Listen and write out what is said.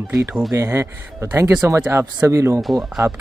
Complete हो गए हैं। तो thank you so much आप सभी लोगों को। आप।